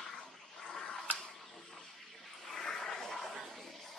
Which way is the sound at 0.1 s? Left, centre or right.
Centre.